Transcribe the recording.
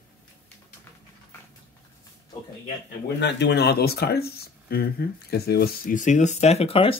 Okay, yeah, and we're not doing all those cards. Because it was, you see this stack of cards?